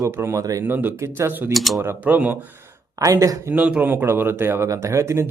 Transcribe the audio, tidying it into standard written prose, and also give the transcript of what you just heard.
Promo ಆದರೆ ಇನ್ನೊಂದು ಕಿಚ್ಚ ಸುದೀಪ್ ಅವರ ಪ್ರೋಮೋ. ಆ್ಯಂಡ್ ಇನ್ನೊಂದು ಪ್ರೋಮೋ ಕೂಡ ಬರುತ್ತೆ, ಯಾವಾಗ ಅಂತ ಹೇಳ್ತೀನಿ.